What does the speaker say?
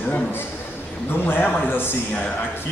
Anos, não é mais assim. Aqui.